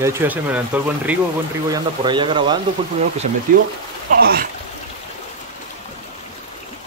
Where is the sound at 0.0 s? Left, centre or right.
Centre.